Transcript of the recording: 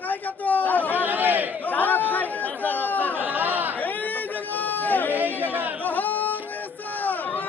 నాయకత్వం. జై జగన్! జోహార్ వైఎస్ఆర్!